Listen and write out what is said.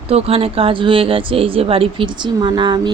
তো ওখানে কাজ হয়ে গেছে, এই যে বাড়ি ফিরছি, মানা আমি।